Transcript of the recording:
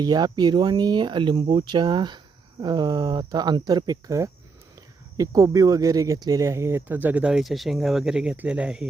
या पेरू आणि लिंबूच्या आता आंतरपिकं ही कोबी वगैरे घेतलेले आहेत, जगदाळीच्या शेंगा वगैरे घेतलेल्या आहेत.